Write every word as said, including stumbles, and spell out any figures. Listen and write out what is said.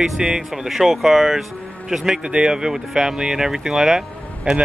Racing, some of the show cars, just make the day of it with the family and everything like that. And then